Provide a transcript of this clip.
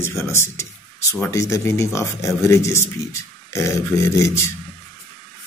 Velocity. So what is the meaning of average speed? Average.